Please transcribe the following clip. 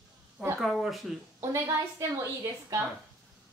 若魚。お願いしてもいいですか？はい。